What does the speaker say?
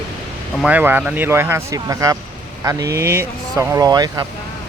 หน่อไม้หวานอันนี้150นะครับ อันนี้200ครับ